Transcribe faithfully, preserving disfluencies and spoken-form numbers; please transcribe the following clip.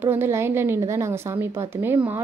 அப்புறம் வந்து லைனில் நின்று தான் நாங்கள் சாமி பார்த்தோமே. மா.